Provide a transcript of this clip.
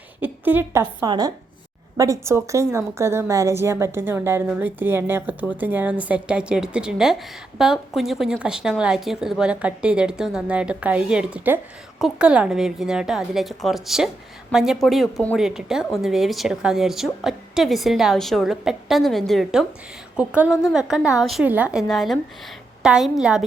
ഇത്തിരി ടഫാണ്, but it's okay, നമുക്കത് manage ചെയ്യാൻ പറ്റുന്നേ ഉണ്ടായിരുന്നുള്ളൂ. ഇത്തിരി എണ്ണയൊക്കെ തൂത്ത് ഞാനൊന്ന് സെറ്റാക്കി എടുത്തിട്ടുണ്ട്. അപ്പോൾ കുഞ്ഞു കുഞ്ഞു കഷ്ണങ്ങളാക്കി ഇതുപോലെ കട്ട് ചെയ്തെടുത്ത് നന്നായിട്ട് കഴുകിയെടുത്തിട്ട് കുക്കറിലാണ് വേവിക്കുന്നത് കേട്ടോ. അതിലേക്ക് കുറച്ച് മഞ്ഞപ്പൊടി ഉപ്പും കൂടി ഇട്ടിട്ട് ഒന്ന് വേവിച്ചെടുക്കാമെന്ന് വിചാരിച്ചു. ഒറ്റ വിസിലിന്റെ ആവശ്യമുള്ളൂ, പെട്ടെന്ന് വെന്ത് കിട്ടും. കുക്കറിലൊന്നും വെക്കേണ്ട ആവശ്യമില്ല, എന്നാലും ടൈം.